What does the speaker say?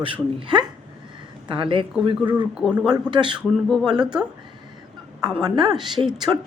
শুনি। হ্যাঁ, তাহলে কবিগুরুর কোন গল্পটা শুনবো বলো তো? আমার না সেই ছোট্ট।